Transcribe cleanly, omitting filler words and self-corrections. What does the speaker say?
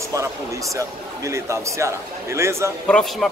Para a Polícia Militar do Ceará, beleza? Próxima.